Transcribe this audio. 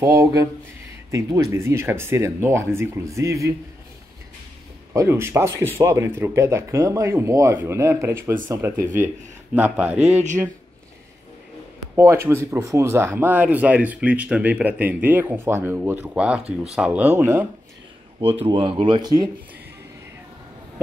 Folga. Tem duas mesinhas de cabeceira enormes, inclusive. Olha o espaço que sobra entre o pé da cama e o móvel, né? Predisposição para TV na parede. Ótimos e profundos armários, área split também para atender, conforme o outro quarto e o salão, né? Outro ângulo aqui.